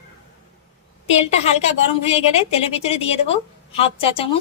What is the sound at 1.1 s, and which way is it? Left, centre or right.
A woman's voice, centre.